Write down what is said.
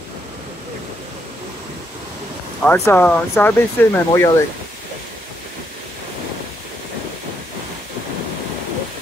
Ah, ça a baissé même, regardez.